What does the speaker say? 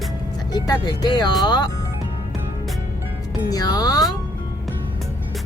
자, 이따 뵐게요. 안녕.